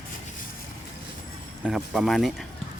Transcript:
นะครับ ประมาณนี้